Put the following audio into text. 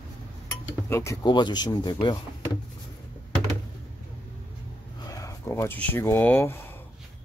이렇게 꼽아 주시면 되고요. 꼽아 주시고.